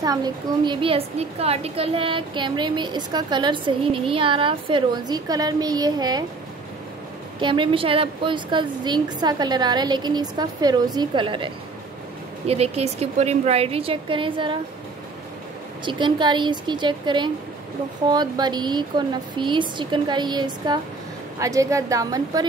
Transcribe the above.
अस्सलाम, ये भी एथनिक का आर्टिकल है। कैमरे में इसका कलर सही नहीं आ रहा, फिरोज़ी कलर में ये है। कैमरे में शायद आपको इसका जिंक सा कलर आ रहा है, लेकिन इसका फिरोज़ी कलर है। ये देखिए, इसके ऊपर एम्ब्रॉयडरी चेक करें ज़रा, चिकनकारी इसकी चेक करें, बहुत बारीक और नफीस चिकनकारी। ये इसका आ जाएगा दामन पर।